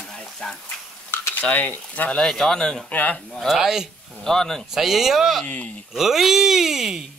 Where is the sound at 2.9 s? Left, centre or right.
Left.